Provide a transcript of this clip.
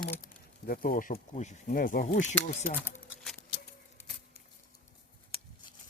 Для того, щоб кущ не загущувався.